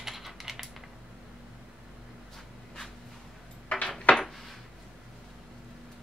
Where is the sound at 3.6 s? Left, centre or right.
Left.